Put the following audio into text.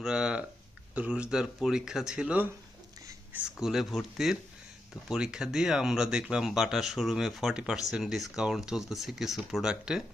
আমরা রুশদার পরীক্ষা ছিল স্কুলে ভর্তির, তো পরীক্ষা দিয়ে আমরা দেখলাম বাটার শোরুমে 40% ডিসকাউন্ট চলতেছে কিছু প্রোডাক্টে।